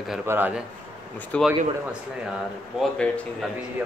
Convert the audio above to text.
घर पर आ जाएं। मुश्तबा के बड़े मसले हैं यार, बहुत बैड चीज़ है। अभी।